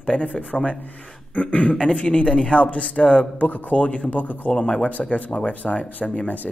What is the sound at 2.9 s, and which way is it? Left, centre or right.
Speech, left.